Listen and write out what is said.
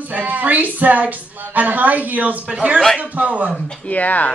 And free sex and high heels, but here's the poem. Yeah.